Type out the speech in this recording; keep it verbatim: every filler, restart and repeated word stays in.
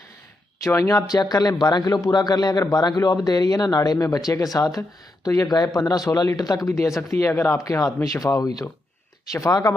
चौइयाँ आप चेक कर लें, बारह किलो पूरा कर लें। अगर बारह किलो अब दे रही है ना नाड़े में बच्चे के साथ, तो ये गाय पंद्रह सोलह लीटर तक भी दे सकती है अगर आपके हाथ में शिफा हुई तो। शिफा का।